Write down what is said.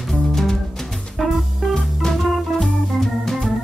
(no speech)